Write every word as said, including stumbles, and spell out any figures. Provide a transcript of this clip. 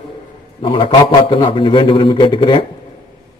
நம்மளை காப்பாற்றணும் அப்படின்னு வேண்டி விரும்பி கேட்டுக்கிறேன்.